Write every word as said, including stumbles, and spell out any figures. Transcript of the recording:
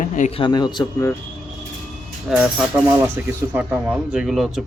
এখানে হচ্ছে আপনার ফাটা মাল আছে, কিছু ফাটা মাল যেগুলো হচ্ছে।